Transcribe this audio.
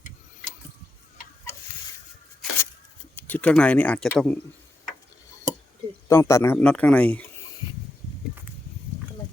ชุดข้างในนี่อาจจะต้องตัดนะครับน็อตข้างใน